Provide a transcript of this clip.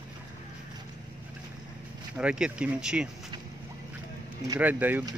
Ракетки, мячи. Играть дают.